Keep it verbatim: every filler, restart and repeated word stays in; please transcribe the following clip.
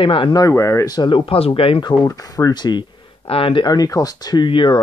Came out of nowhere. It's a little puzzle game called Fruity, and it only cost two euros.